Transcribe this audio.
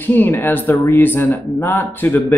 As the reason not to